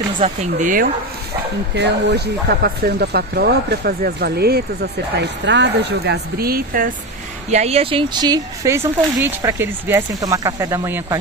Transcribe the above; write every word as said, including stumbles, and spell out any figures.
Nos atendeu. Então hoje está passando a patrol para fazer as valetas, acertar a estrada, jogar as britas. E aí a gente fez um convite para que eles viessem tomar café da manhã com a